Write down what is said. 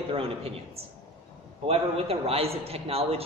Their own opinions. However, with the rise of technology,